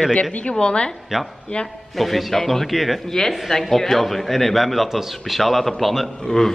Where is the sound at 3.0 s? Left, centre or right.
Centre.